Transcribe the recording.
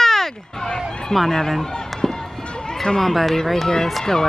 Come on, Evan. Come on, buddy, right here. Let's go,